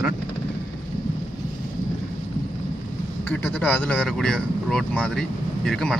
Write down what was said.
கிட்டத்தட்ட அதில் வரக்கூடிய ரோட் மாதிரி இருக்கும்.